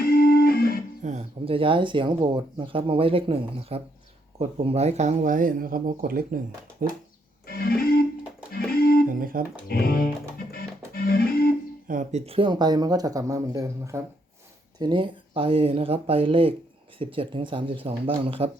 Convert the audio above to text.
ผมจะย้ายเสียงโหวตนะครับ มาไว้เลข1นะครับ กดปุ่ม right ค้างไว้นะครับแล้วกดเลข1ปึ๊บ เห็นไหมครับ ปิดเครื่องไปมันก็จะกลับมาเหมือนเดิมนะครับ ทีนี้ไปนะครับไปเลข 17ถึง32 บ้างนะครับ